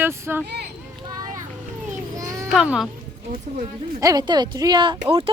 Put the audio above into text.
Diyorsun. Tamam. Orta boydu değil mi? Evet, Rüya orta.